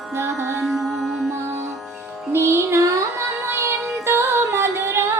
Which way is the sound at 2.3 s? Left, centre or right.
Right.